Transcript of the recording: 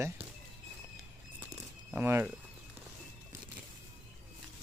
আমার।